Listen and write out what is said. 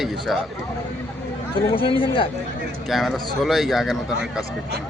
গেছে। Slow motion নিছেন গা? ক্যামেরা স্লো হয়ে গিয়ে আগের মতন আর কাজ করতে না।